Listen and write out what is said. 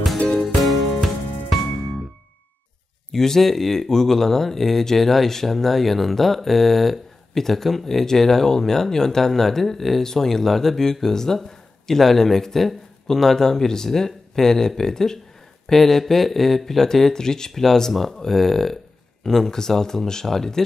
Yüze uygulanan cerrahi işlemler yanında bir takım cerrahi olmayan yöntemler de son yıllarda büyük bir hızla ilerlemekte. Bunlardan birisi de PRP'dir. PRP, Platelet Rich Plasma'nın kısaltılmış halidir.